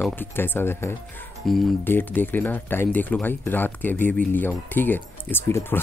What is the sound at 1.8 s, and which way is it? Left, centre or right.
Speech, left.